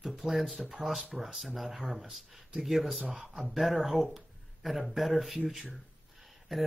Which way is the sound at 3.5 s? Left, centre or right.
Centre.